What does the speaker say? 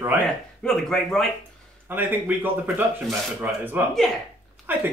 Right. Yeah, we got the grape right. And I think we got the production method right as well. Yeah. I think.